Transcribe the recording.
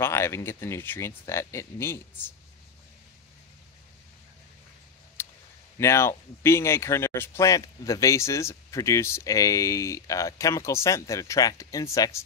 And get the nutrients that it needs. Now, being a carnivorous plant, the vases produce a chemical scent that attract insects.